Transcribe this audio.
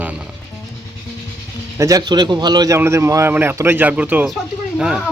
না না, যাক, শুনে খুব ভালো যে আপনাদের মা মানে এতটাই জাগ্রত। সত্যি করে মা। হ্যাঁ।